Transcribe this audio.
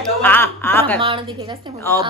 आ, आ कर। ब्रह्मांड दिखेगा इसके मुंह में।